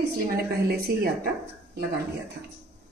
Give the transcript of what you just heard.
इसलिए मैंने पहले से ही आटा लगा लिया था।